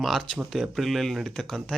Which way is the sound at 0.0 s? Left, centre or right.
Centre.